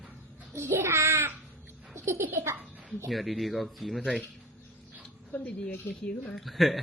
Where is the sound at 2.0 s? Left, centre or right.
Right.